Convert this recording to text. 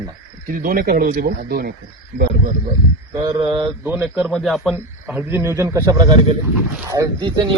किती, 2 एकर हळद होती भाऊ? 2 एकर. बर बर बर तर 2 एकर मध्ये आपण हळदीचे नियोजन कशा प्रकारे केले? हळदीचं.